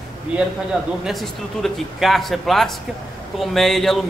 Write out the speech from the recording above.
Vieram o radiador nessa estrutura aqui, caixa plástica, colmeia de alumínio.